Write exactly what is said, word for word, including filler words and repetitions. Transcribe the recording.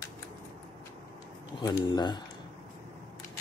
ولا.